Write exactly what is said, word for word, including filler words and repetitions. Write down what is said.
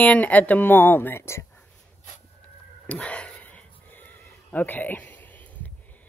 At the moment. Okay.